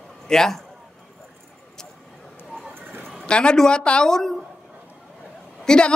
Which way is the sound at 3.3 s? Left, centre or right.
Centre.